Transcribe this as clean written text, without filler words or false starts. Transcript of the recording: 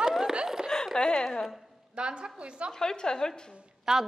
네. 난 찾고 있어? 혈투야, 혈투. 나.